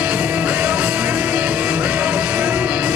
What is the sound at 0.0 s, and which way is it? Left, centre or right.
Music, right.